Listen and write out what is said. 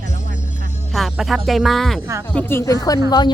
ค่ะ ประทับใจมาก จริงๆ เป็นคนเว้า